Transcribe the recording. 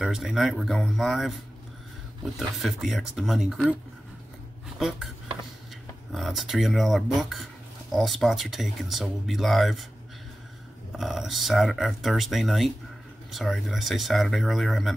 Thursday night, we're going live with the 50x the Money Group book. It's a $300 book. All spots are taken, so we'll be live Saturday, Thursday night. Sorry, did I say Saturday earlier? I meant